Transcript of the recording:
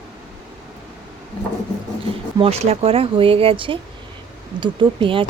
মশলা করা হয়ে গেছে। দুটো পেঁয়াজ।